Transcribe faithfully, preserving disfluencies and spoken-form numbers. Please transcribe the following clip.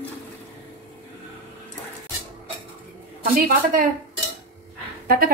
தம்பி பாத்திரத்தை தட்டை.